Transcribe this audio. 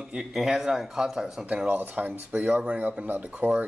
Your hands are not in contact with something at all times, but you are running up and down the court.